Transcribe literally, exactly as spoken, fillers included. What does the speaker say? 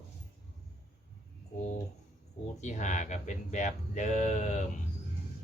คู่คู่ที่ห้าก็เป็นแบบเดิม